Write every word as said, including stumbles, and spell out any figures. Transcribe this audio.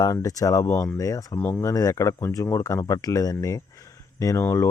అంటే చాలా బాగుంది. అసలు ముంగు అనేది ఎక్కడ కొంచెం కూడా కనపట్టలేదండి. నేను.